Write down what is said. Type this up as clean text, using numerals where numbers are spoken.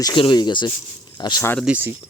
পরিষ্কার হয়ে গেছে। আর সার দিছি।